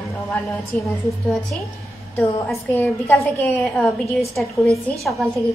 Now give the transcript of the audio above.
আমরা ভালো আছি এবং সুস্থ আছি। তো আজকে বিকাল থেকে ভিডিও স্টার্ট করেছি, সকাল থেকে।